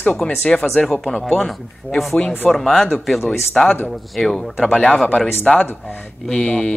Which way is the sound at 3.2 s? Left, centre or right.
Centre.